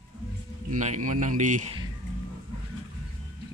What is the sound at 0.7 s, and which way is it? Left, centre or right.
A man's voice, right.